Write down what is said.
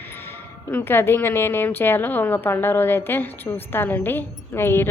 ఇంకా అది ఇంకా నేనేం చేయాలో ఇంకా పండగ రోజు అయితే చూస్తానండి. ఇంకా ఈ.